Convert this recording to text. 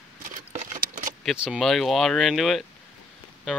Get some muddy water into it. Then